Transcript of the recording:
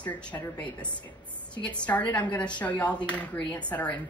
Cheddar Bay biscuits. To get started, I'm gonna show you all the ingredients that are in